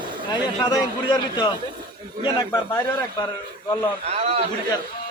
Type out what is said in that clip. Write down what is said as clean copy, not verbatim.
হ্যাঁ, ইয়ান সাদা ইয়ান ঘুরি যার ভিতর। ইয়ান একবার বাইরে আর একবার গলর ঘুরি যার।